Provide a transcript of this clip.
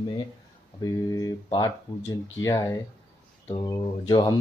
में अभी पाठ पूजन किया है। तो जो हम।